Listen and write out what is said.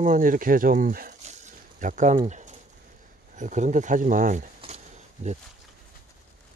이렇게 좀 약간 그런 듯 하지만 이제.